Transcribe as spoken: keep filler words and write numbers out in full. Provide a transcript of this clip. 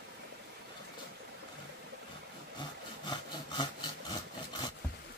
(no speech)